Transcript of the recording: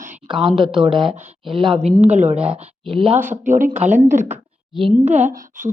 காந்தத்தோட, எல்லா விண்களோட, எல்லா சக்தியோடையும் கலந்துருக்கு. எங்கே?